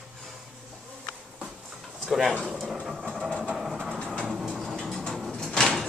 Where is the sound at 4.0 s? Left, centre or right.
Centre.